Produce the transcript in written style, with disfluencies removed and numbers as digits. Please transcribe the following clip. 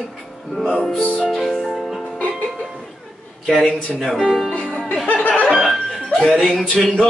Most? Getting to know you. Getting to know.